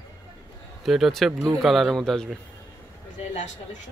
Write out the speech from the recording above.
তো এটা হচ্ছে ব্লু কালারের মধ্যে আসবে।